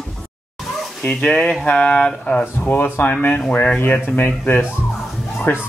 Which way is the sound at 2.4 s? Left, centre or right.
Left.